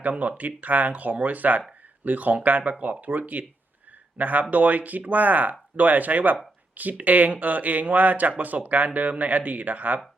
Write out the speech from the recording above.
กำหนดทิศทางของบริษัท หรือของการประกอบธุรกิจ นะครับ โดยคิดว่าโดยอาจใช้แบบคิดเองเออเองว่าจากประสบการณ์เดิมในอดีตนะครับ